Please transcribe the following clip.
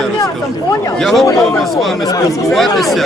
Я готовий з вами спілкуватися.